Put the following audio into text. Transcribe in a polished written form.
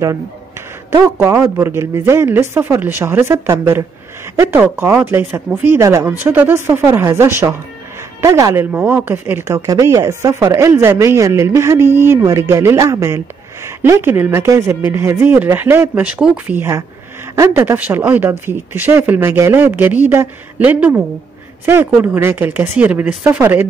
توقعات برج الميزان للسفر لشهر سبتمبر. التوقعات ليست مفيدة لأنشطة السفر هذا الشهر. تجعل المواقف الكوكبية السفر إلزاميا للمهنيين ورجال الأعمال، لكن المكاسب من هذه الرحلات مشكوك فيها. أنت تفشل أيضا في اكتشاف المجالات جديدة للنمو. سيكون هناك الكثير من السفر.